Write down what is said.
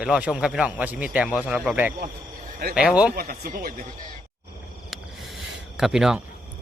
รอชมครับพี่น้องว่าสิมีแต้มบ่สำหรับรอบแรก ไปครับผม ครับพี่น้อง